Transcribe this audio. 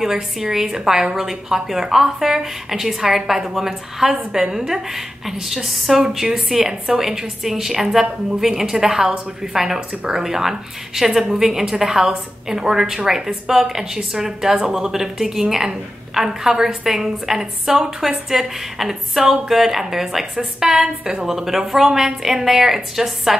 Series by a really popular author, and she's hired by the woman's husband, and it's just so juicy and so interesting. She ends up moving into the house, which we find out super early on. She ends up moving into the house in order to write this book, and she sort of does a little bit of digging and uncovers things, and it's so twisted and it's so good, and there's like suspense, there's a little bit of romance in there. It's just such